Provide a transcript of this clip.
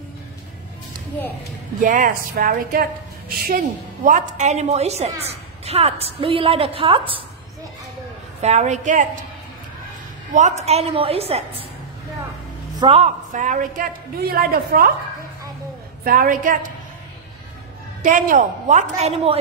Yes. Yes, very good. Shin, what animal is it? Cat. Do you like the cat? Yes, I do. Very good. What animal is it? Frog. Frog. Very good. Do you like the frog? Yes, I do. Very good. Daniel, what animal